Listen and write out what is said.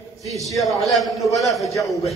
في سير أعلام النبلاء فجاءوا به.